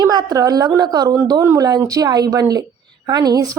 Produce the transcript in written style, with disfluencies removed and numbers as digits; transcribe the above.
मात्र लग्न करून दोन मुलांची आई बनले आणि.